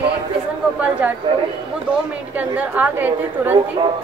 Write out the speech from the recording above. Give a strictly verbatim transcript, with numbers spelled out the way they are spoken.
किशन गोपाल जाट को वो दो मिनट के अंदर आ गए थे तुरंत ही।